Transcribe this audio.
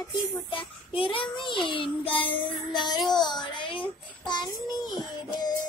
புட்ட இரு மீன்கள் ஒரு ஓடையில் தண்ணீர்.